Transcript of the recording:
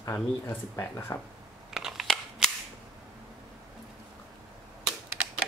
Army R18 นะครับ